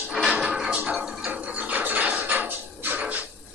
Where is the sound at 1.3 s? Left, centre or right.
Right.